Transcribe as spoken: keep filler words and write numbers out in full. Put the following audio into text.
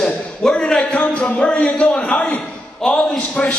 Where did I come from? Where are you going? How are you? All these questions.